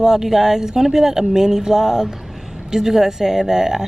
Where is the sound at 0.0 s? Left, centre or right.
Centre.